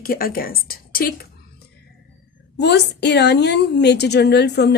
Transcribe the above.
के अगेंस्ट, ठीक। Was Iranian major general from